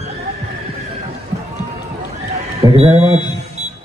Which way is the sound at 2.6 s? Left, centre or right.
Centre.